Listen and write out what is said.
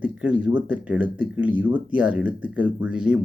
எழுத்துக்கள், 28 எழுத்துக்கள், 26 எழுத்துக்களுக்குள்ளிலே.